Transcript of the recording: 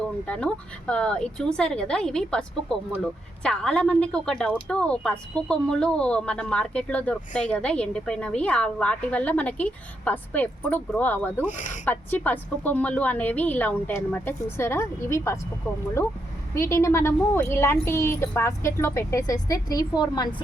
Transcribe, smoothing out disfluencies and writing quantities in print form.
ఉంటాను. ఇది చూసారు కదా, ఇవి పసుపు కొమ్ములు. చాలామందికి ఒక డౌట్, పసుపు కొమ్ములు మన మార్కెట్లో దొరుకుతాయి కదా ఎండిపోయినవి, వాటి వల్ల మనకి పసుపు ఎప్పుడు గ్రో అవ్వదు. పచ్చి పసుపు కొమ్ములు అనేవి ఇలా ఉంటాయి అన్నమాట. చూసారా, ఇవి పసుపు కొమ్ములు. వీటిని మనము ఇలాంటి బాస్కెట్లో పెట్టేసేస్తే 3-4 మంత్స్.